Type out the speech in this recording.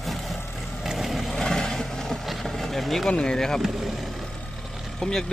แบบนี้ก็เหนื่อยเลยครับ ผมอยาก